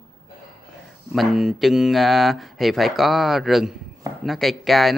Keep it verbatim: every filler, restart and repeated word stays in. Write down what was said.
Mình chưng thì phải có rừng, nó cay cay.